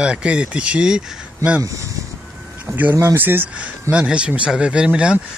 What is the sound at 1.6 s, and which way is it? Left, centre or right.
Speech, right.